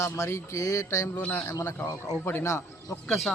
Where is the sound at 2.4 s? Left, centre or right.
Left.